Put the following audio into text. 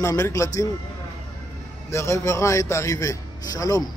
En Amérique latine, le révérend est arrivé. Shalom.